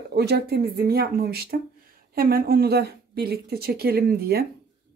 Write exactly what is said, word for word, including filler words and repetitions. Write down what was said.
Ocak temizliğimi yapmamıştım. Hemen onu da birlikte çekelim diye.